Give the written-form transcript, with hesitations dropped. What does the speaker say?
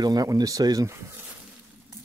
On that one this season.